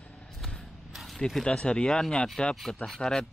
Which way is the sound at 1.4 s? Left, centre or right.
Centre.